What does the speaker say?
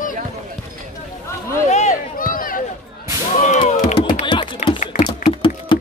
Lupa jače, brže!